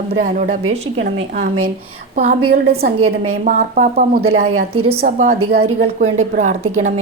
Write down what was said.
തമ്പുരാനോട് അപേക്ഷിക്കണമേ. ആമേൻ. പാപികളുടെ സങ്കേതമേ, മാർപ്പാപ്പ മുതലായ തിരുസഭാ അധികാരികൾക്ക് വേണ്ടി പ്രാർത്ഥിക്കണമേ.